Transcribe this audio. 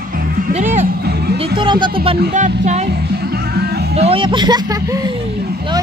Dire, dito ra to banda, chay. Looya pa. Looya.